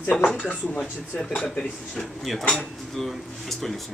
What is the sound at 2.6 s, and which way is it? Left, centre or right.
Speech, centre.